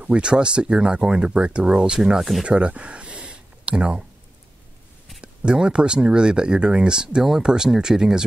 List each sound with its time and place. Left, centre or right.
0.0 s speech: right
2.0 s speech: centre
2.4 s a sound: right
5.2 s speech: right